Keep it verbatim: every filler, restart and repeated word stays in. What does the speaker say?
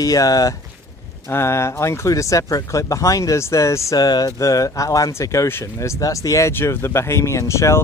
Uh, uh, I'll include a separate clip. Behind us there's uh, the Atlantic Ocean. There's, that's the edge of the Bahamian shelf.